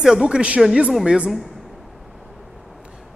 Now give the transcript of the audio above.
Do cristianismo mesmo.